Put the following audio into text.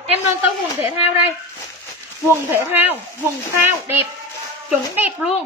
Em lên tới quần thể thao đây. Quần thể thao, quần phao đẹp, chuẩn đẹp luôn.